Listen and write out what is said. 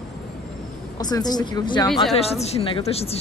Ostatnio coś takiego widziałam, a to jeszcze coś innego, to jeszcze coś.